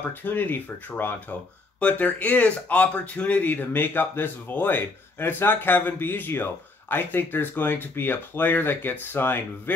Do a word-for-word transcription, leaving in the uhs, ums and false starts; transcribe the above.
Opportunity for Toronto. But there is opportunity to make up this void. And it's not Cavan Biggio. I think there's going to be a player that gets signed very